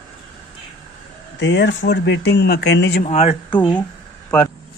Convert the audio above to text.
Therefore beating mechanism are two.